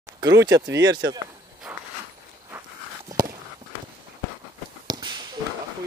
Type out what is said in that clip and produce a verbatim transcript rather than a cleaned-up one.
Крутят, вертят.